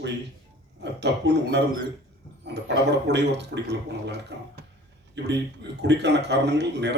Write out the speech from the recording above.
போய் அது தப்புன்னு உணர்ந்து அந்த படபடப்போடையே ஒருத்தர் குடிக்குள்ளே போனவங்களாக இருக்கான். இப்படி குடிக்கான காரணங்கள் நிறைய.